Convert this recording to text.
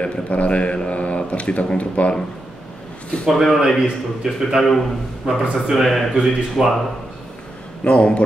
Preparare la partita contro Parma. Che Pordenone hai visto? Ti aspettavi una prestazione così di squadra? No, un